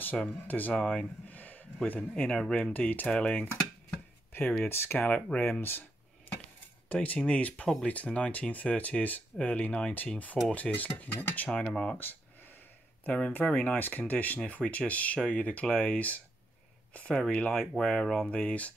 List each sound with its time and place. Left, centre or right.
0.5 s speech: left
0.7 s speech: centre
1.3 s a sound: left
1.9 s speech: left
3.1 s speech: centre
4.3 s speech: left
4.9 s speech: left
5.4 s a sound: left
6.9 s speech: left
11.7 s speech: centre
12.0 s a sound: left
13.0 s speech: centre
17.3 s speech: left
18.3 s speech: left